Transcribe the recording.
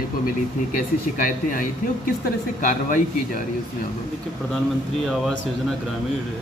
को मिली थी, कैसी शिकायतें आई थी और किस तरह से कार्रवाई की जा रही है उसमें? अब देखिए, प्रधानमंत्री आवास योजना ग्रामीण।